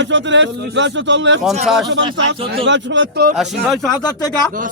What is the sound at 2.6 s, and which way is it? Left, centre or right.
Speech, right.